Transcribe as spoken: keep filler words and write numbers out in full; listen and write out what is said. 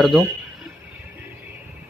कर दो।